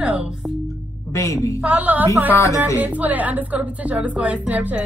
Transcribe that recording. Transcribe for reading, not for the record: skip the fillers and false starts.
Else? Baby. Follow us on Instagram and Twitter @_potential_ and Snapchat.